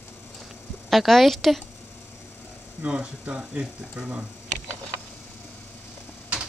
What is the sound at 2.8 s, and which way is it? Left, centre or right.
Speech, right.